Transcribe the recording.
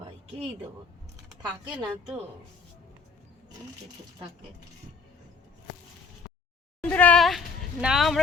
সবাইকেই দেবো, থাকে না তো, যেটুক থাকে। বন্ধুরা, না আমরা।